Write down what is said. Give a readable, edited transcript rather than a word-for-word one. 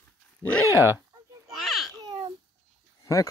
Yeah. Look at that. Him.